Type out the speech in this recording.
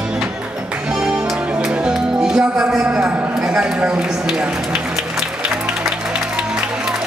Η Γιώτα Τέγκα, μεγάλη τραγουδιστρία.